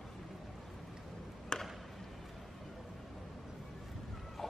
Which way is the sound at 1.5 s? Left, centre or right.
Centre.